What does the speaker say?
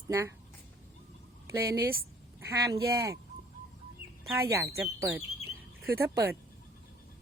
นะ playlist ห้ามแยก ถ้าอยากจะเปิด คือถ้าเปิด